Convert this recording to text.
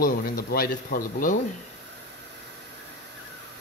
Balloon in the brightest part of the balloon.